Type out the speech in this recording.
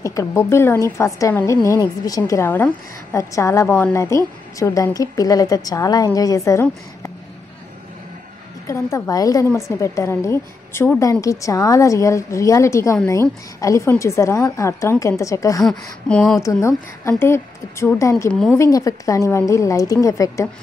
ఇక్కడ బొబ్బిలిలోని first time అండి నేను ఎగ్జిబిషన్కి రావడం. చాలా బాగున్నది చూడ్డానికి, పిల్లలైతే చాలా ఎంజాయ్ చేశారు. ఇక్కడంతా వైల్డ్ అనిమల్స్ని పెట్టారండి, చూడ్డానికి చాలా రియాలిటీగా ఉన్నాయి. ఎలిఫెంట్ చూసారా, ఆ ట్రంక్ ఎంత చక్కగా మూవ్ అవుతుందో. అంటే చూడ్డానికి మూవింగ్ ఎఫెక్ట్ కానివ్వండి, లైటింగ్ ఎఫెక్ట్.